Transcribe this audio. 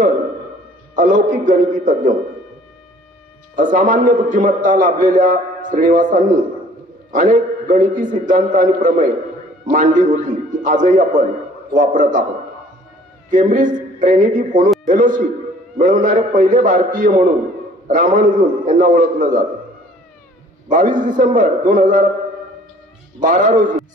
अलौकिक गणिती तज्ञ होते. असामान्य बुद्धिमत्ता लाभलेल्या श्रीनिवासांनी अनेक गणिती सिद्धांत आणि प्रमेय मांडली होती, ती आजही आपण वापरत आहोत. Cambridge Trinity fellowship मिळवणारे पहिले भारतीय म्हणून रामानुजन यांना ओळखलं जातं. 22 डिसेंबर 2012 रोजी.